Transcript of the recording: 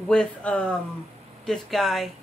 With this guy.